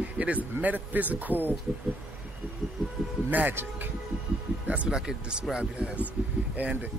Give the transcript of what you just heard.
It is metaphysical magic. That's what I could describe it as. And